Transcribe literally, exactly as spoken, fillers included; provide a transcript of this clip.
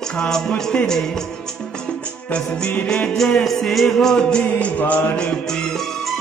ख्वाब तेरे तस्वीरें जैसे हो दीवार पे।